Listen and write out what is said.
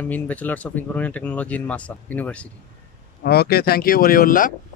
I'm in Bachelor's of Information Technology in MASA University. Okay, thank you Oliullah.